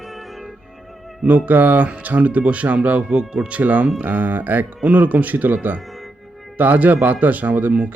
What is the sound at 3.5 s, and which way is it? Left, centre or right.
Speech, right.